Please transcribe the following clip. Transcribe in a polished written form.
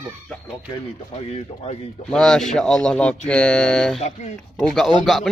Tak loke ni, tok mari, tok mari, tok. Masya Allah, loke. Tapi ugak-ugak.